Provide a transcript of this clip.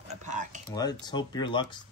A pack. Let's hope your luck's